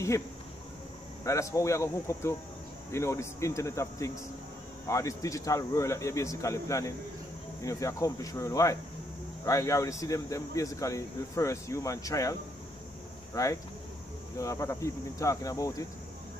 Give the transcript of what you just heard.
Hip. Right, that's how we are going to hook up to, you know, this Internet of Things or this digital world that they're basically planning, you know, if you accomplish worldwide. Right, we already see them basically the first human trial, right? You know, a lot of people been talking about it.